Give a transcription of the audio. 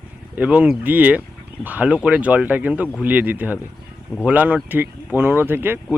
এবং দিয়ে ভালো করে জলটা কিন্তু ঘুলিয়ে দিতে হবে। ঘোলানোর ঠিক 15 থেকে 20।